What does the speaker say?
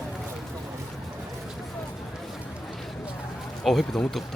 햇빛 너무 뜨겁다.